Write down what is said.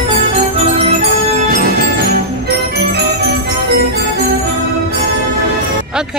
Okay.